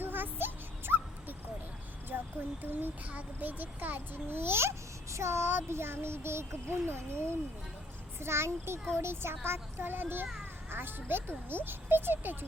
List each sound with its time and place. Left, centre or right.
0.0 s a sound: right
2.0 s a child's voice: right
5.1 s speech: right